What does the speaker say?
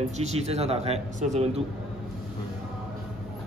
机器正常打开，设置温度。